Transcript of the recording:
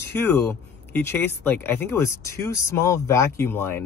He chased like, I think it was two small vacuum lines.